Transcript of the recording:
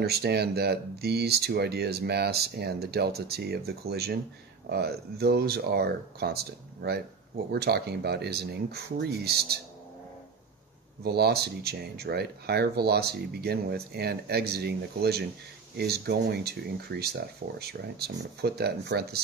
Understand that these two ideas, mass and the delta t of the collision, those are constant, right? What we're talking about is an increased velocity change, right? Higher velocity to begin with and exiting the collision is going to increase that force, right? So I'm going to put that in parentheses.